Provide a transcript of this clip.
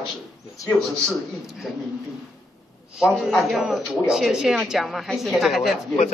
值64亿人民币。光是岸桥的竹寮先要讲吗？还是他还在？